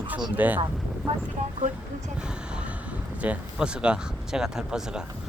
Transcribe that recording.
추운데 버스가 곧 도착합니다. 이제 버스가, 제가 탈 버스가.